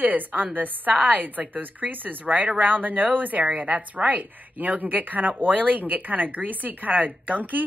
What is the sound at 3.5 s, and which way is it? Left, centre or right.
Speech, right.